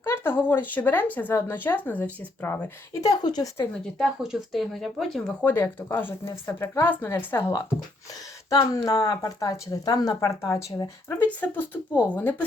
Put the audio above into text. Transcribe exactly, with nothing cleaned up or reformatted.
Карта говорить, що беремося за одночасно за всі справи. І те хочу встигнути, і те хочу встигнути, а потім виходить, як то кажуть, не все прекрасно, не все гладко. Там напартачили, там напартачили. Робіть все поступово, не.